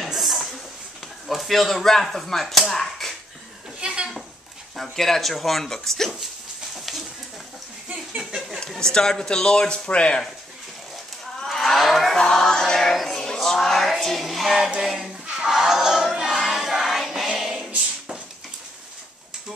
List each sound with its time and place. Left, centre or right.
0.0 s a sound: centre
1.2 s speech: centre
2.7 s dishes: centre
3.8 s goat: centre
4.9 s speech: centre
6.7 s a sound: centre
8.5 s a man's voice: centre
11.4 s cattle: centre
12.2 s music: centre
14.7 s a sound: centre
16.4 s music: centre
17.4 s a sound: centre